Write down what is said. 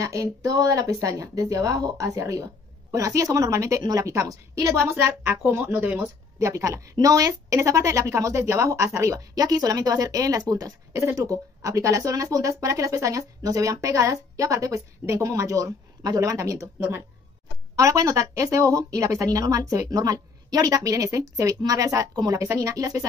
En toda la pestaña, desde abajo hacia arriba. Bueno, así es como normalmente nos la aplicamos. Y les voy a mostrar a cómo nos debemos de aplicarla. No es, en esta parte la aplicamos desde abajo hasta arriba. Y aquí solamente va a ser en las puntas. Este es el truco, aplicarla solo en las puntas para que las pestañas no se vean pegadas y aparte pues den como mayor levantamiento normal. Ahora pueden notar este ojo y la pestañina normal se ve normal. Y ahorita miren este, se ve más realzada como la pestañina y las pestañas.